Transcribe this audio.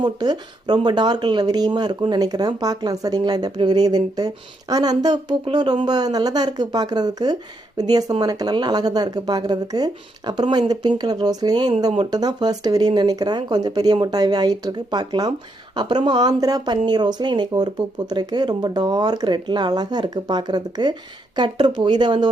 மொட்டு ரொம்ப டார்க் கலரில் விரியுமா இருக்கும்னு நினைக்கிறேன். பார்க்கலாம் சரிங்களா, இது எப்படி விரியுதுன்ட்டு. ஆனால் அந்த பூக்களும் ரொம்ப நல்லதாக இருக்குது பார்க்குறதுக்கு, வித்தியாசமான கலரில் அழகாக தான் இருக்குது பார்க்குறதுக்கு. அப்புறமா இந்த பிங்க் கலர் ரோஸ்லேயும் இந்த மொட்டு தான் ஃபர்ஸ்ட் விரியும்னு நினைக்கிறேன். கொஞ்சம் பெரிய மொட்டாவே ஆகிட்டுருக்கு, பார்க்கலாம். அப்புறமா ஆந்திரா பன்னீர் ரோஸில் இன்றைக்கி ஒரு பூ பூத்துருக்கு. ரொம்ப டார்க் ரெட்டில் அழகாக இருக்குது பார்க்குறதுக்கு. கற்றுப்பூ இதை வந்து.